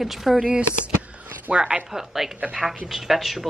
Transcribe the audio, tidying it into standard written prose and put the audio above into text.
Produce, where I put like the packaged vegetables.